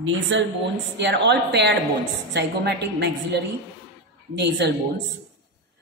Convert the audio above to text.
Nasal bones, they are all paired bones, zygomatic, maxillary, nasal bones.